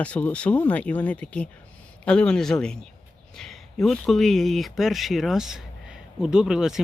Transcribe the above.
Солона, і вони такі, але вони зелені. І от коли я їх перший раз удобрила цим.